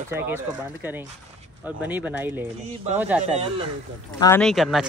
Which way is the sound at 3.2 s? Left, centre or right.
Right.